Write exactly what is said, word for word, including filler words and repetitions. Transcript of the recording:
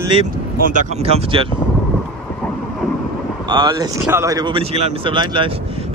Leben. Und da kommt ein Kampfjet. Alles klar, Leute, wo bin ich gelandet? Mister Blind Life.